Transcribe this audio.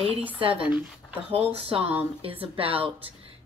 87, the whole psalm is about